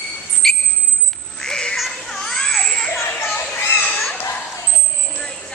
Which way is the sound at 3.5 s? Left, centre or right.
Left.